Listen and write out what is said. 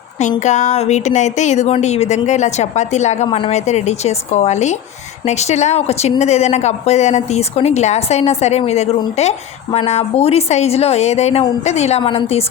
ఇంకా వీటినైతే ఇదిగోండి ఈ విధంగా ఇలా చపాతీలాగా మనమైతే రెడీ చేసుకోవాలి. నెక్స్ట్ ఇలా ఒక చిన్నది ఏదైనా కప్పు ఏదైనా తీసుకొని, గ్లాస్ అయినా సరే మీ దగ్గర ఉంటే, మన పూరి సైజులో ఏదైనా ఉంటే ఇలా మనం.